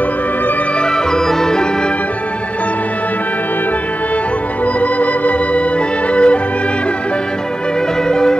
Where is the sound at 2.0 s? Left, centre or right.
Left.